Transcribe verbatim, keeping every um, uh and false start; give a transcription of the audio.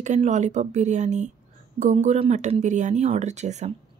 Chicken lollipop biryani, gongura mutton biryani order చేసాం.